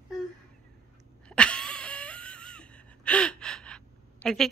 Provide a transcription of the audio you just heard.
I think.